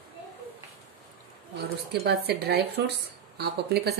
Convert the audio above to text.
और उसके बाद से ड्राई फ्रूट्स आप अपनी पसंद।